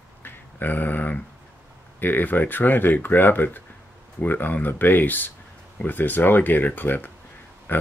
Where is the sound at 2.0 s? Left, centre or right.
Left.